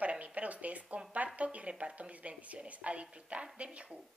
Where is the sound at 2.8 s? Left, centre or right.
Right.